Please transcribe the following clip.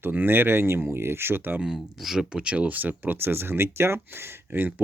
Не реанімує. Якщо там вже почався процес гниття, він.